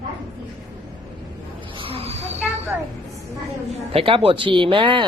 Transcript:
ไทก้าปวดฉี่แม่